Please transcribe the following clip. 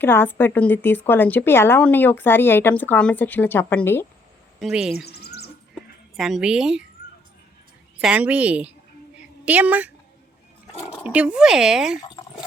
రాసి పెట్టుంది తీసుకోవాలని చెప్పి. ఎలా ఉన్నాయో ఒకసారి ఈ ఐటమ్స్ కామెంట్ సెక్షన్లో చెప్పండి. శాన్వి, శాన్వి, శాన్వి, టీ అమ్మా, ఇటు ఇవ్వే.